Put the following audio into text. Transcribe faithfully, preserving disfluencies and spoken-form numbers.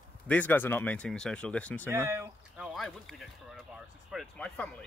These guys are not maintaining social distancing, though. No. No, I want to get coronavirus and spread it to my family.